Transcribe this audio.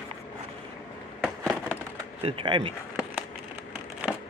Just try me.